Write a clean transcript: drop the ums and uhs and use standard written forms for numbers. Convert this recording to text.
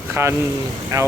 คัน L